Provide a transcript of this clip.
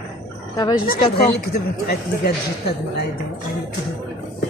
Ça va jusqu'à quand? غير الكذب نتاع les gadgets هاد. الكذب.